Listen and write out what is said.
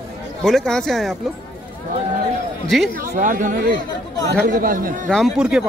बोले कहाँ से आए आप लोग? जी, स्वार धनोरी, रामपुर के पास में। रामपुर के।